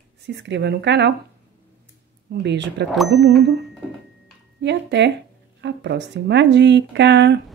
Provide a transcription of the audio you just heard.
Se inscreva no canal. Um beijo pra todo mundo e até a próxima dica!